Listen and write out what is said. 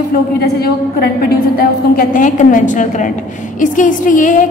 Flow की वजह से जो करंट प्रोड्यूस होता है उसको हम कहते हैं कन्वेंशनल करंट। इसकी हिस्ट्री ये है।